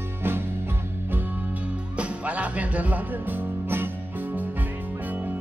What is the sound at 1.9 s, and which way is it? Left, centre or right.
Music, right.